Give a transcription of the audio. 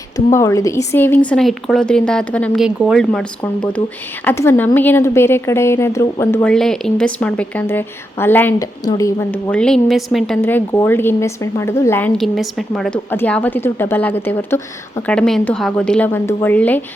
ತುಂಬ ಒಳ್ಳೆಯದು. ಈ ಸೇವಿಂಗ್ಸನ್ನು ಇಟ್ಕೊಳ್ಳೋದ್ರಿಂದ ಅಥವಾ ನಮಗೆ ಗೋಲ್ಡ್ ಮಾಡಿಸ್ಕೊಳ್ಬೋದು, ಅಥವಾ ನಮಗೇನಾದರೂ ಬೇರೆ ಕಡೆ ಏನಾದರೂ ಒಂದು ಒಳ್ಳೆ ಇನ್ವೆಸ್ಟ್ ಮಾಡಬೇಕಂದ್ರೆ ಲ್ಯಾಂಡ್ ನೋಡಿ, ಒಂದು ಒಳ್ಳೆ ಇನ್ವೆಸ್ಟ್ಮೆಂಟ್ ಅಂದರೆ ಗೋಲ್ಡ್ಗೆ ಇನ್ವೆಸ್ಟ್ಮೆಂಟ್ ಮಾಡೋದು, ಲ್ಯಾಂಡ್ಗೆ ಇನ್ವೆಸ್ಟ್ಮೆಂಟ್ ಮಾಡೋದು, ಅದು ಯಾವತ್ತಿದ್ರೂ ಡಬಲ್ ಆಗುತ್ತೆ ಹೊರತು ಕಡಿಮೆ ಅಂತೂ ಆಗೋದಿಲ್ಲ. ಒಂದು ಒಳ್ಳೆ.